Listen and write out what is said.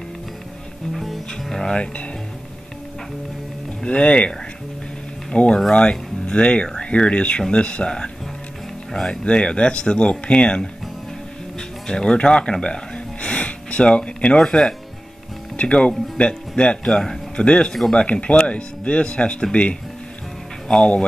Right there. Or right there. Here it is from this side. Right there. That's the little pin that we're talking about. So in order for that to go, for this to go back in place, this has to be all the way.